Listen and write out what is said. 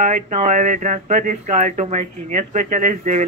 Right now I will transfer this call to my senior specialist. They will